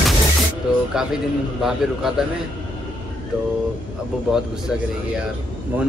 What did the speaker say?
तो काफ़ी दिन वहाँ पे रुका था मैं, तो अब वो बहुत गुस्सा करेगी यार। मोहन।